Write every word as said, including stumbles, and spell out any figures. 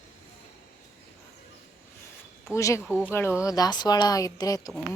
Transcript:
ಪೂಜೆಗೆ ಹೂಗಳು ದಾಸವಾಳ ಇದ್ದರೆ ತುಂಬ.